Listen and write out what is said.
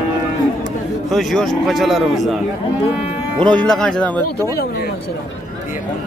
Xo'sh, yosh buqachalarimizdan. Buni o'zinglar qanchadan bo'libdi?